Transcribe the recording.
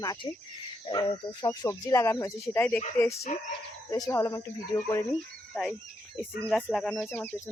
মাঠে তো সব সবজি লাগানো হয়েছে, সেটাই দেখতে এসেছি। তো এসে ভাবলাম একটু ভিডিও করে নিই, তাই এই সিম গাছ লাগানো হয়েছে আমার পেছনে।